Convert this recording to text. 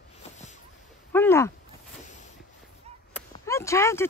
Wala. I try to.